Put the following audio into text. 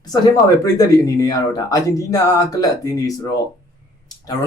တစ်ဆက်တည်းမှာပဲပရိသတ်တွေအနေနဲ့ကတော့ဒါအာဂျင်တီးနားကလပ်အသင်းတွေဆိုတော့ဒါ